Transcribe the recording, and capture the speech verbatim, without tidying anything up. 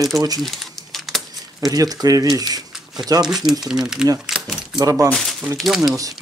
Это очень редкая вещь. Хотя обычный инструмент. У меня барабан полетел на велосипед.